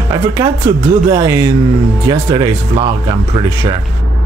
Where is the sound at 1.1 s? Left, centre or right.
Centre.